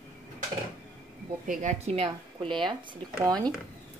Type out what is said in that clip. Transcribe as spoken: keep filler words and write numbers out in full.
Vou pegar aqui minha colher de silicone.